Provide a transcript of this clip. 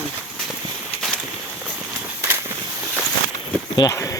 Ito na.